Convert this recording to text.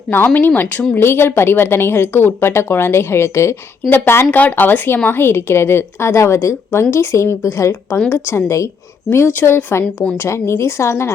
Nominee மற்றும் legal பரிவர்த்தனைகளுக்கு உட்பட்ட குழந்தைகளுக்கு இந்த பான் கார்டு அவசியமாக இருக்கிறது. அதாவது வங்கி சேமிப்புகள், பங்குச்சந்தை, மியூச்சுவல் ஃபண்ட் போன்ற நிதி சார்ந்த.